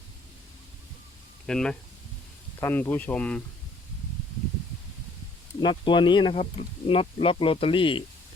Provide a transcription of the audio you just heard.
เห็นไหม ท่านผู้ชม น็อตตัวนี้นะครับน็อตล็อกโรตารี่